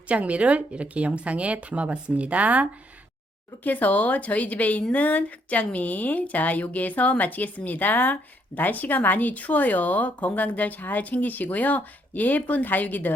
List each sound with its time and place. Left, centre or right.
0.1 s a woman's voice: right
3.6 s a woman's voice: left